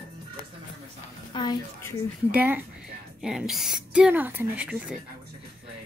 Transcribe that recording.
I drew that, and I'm still not finished with it.